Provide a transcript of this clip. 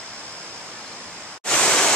(no speech)